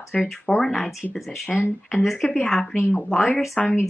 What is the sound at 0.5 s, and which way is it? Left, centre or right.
Speech, centre.